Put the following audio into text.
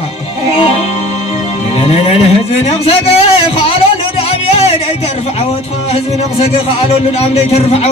ህዝቢ ነቕሰገ ከኣለሉ ደኣም ደይተርፍ ዓወትካ፣ ህዝቢ ነቕሰገ ከኣለሉ ደኣም ደይተርፍ።